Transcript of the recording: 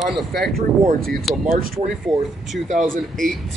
On the factory warranty until March 24th, 2018.